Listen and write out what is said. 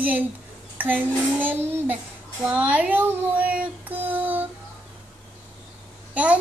Kannamba വാഴുമൊഴുക്കു.